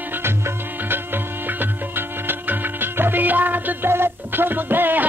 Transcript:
تیݙی یاد دے وچ سم ڳئے